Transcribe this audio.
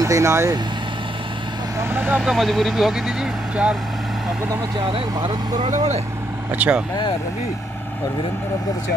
ना आए। हमने कहा आपका मजबूरी भी होगी थी जी। चार आपको तो हमें चार है भारत दोराले वाले। अच्छा। मैं, रवि और वीरेंद्र, आपका तो चार।